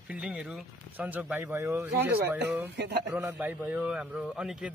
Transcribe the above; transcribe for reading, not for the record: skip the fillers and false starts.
फिल्डिङहरू सन्जोग भाइ भयो, रिजेश भयो, रोनक भाइ भयो, हाम्रो अनिकेत।